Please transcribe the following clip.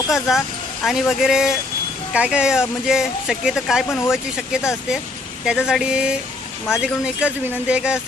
जा आणि वगैरे काय काय म्हणजे शक्यता काय पण होण्याची शक्यता असते. त्याच्यासाठी माझ्याकडून एकच विनंती आहे का.